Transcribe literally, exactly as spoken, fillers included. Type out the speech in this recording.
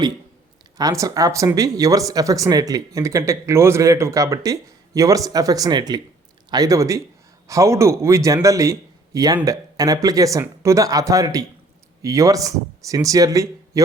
Answer option B, yours affectionately. ఎందుకంటే close relative కాబట్టి yours affectionately. ఐదవది, how do we generally end an application to the authority? Yours sincerely.